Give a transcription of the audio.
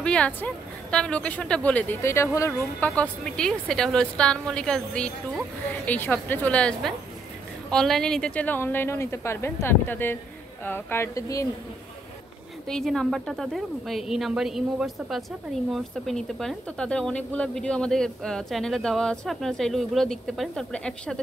সবই আছে। তো আমি লোকেশনটা বলে দিই। তো এটা হলো রুম্পা কসমেটিক্স, এটা হলো ইস্টার্ন মল্লিকা G2, এই শপটা চলে আসবেন। অনলাইনে নিতে চাইলে অনলাইনেও নিতে পারবেন। তো আমি তাদের কার্ডটা দিয়ে, তো এই যে নাম্বারটা তাদের, এই নাম্বার ইমো হোয়াটসঅ্যাপ আছে, আপনার ইমো হোয়াটসঅ্যাপে নিতে পারেন। তো তাদের অনেকগুলো ভিডিও আমাদের চ্যানেলে দেওয়া আছে, আপনারা চাইলে ওইগুলো দেখতে পারেন। তারপরে একসাথে।